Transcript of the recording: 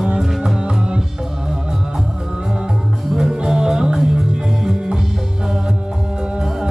Bermain cinta.